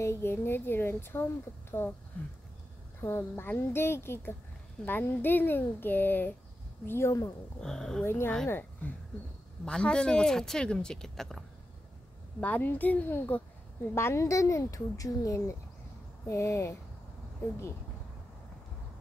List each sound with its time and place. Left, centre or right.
0.0 s speech: left
3.0 s speech: left
7.6 s speech: centre
8.0 s a woman's voice: left
9.7 s speech: centre
12.4 s speech: left
13.9 s speech: left